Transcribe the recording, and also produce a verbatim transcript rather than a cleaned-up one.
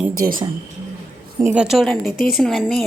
ఇది చేశాను. ఇక చూడండి, తీసినవన్నీ.